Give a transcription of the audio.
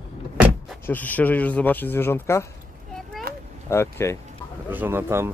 Cieszysz się, że już zobaczysz zwierzątka? Okej. Żona tam.